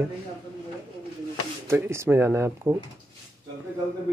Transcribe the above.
तो इसमें जाना है आपको।